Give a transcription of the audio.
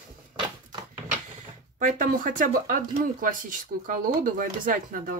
Поэтому хотя бы одну классическую колоду вы обязательно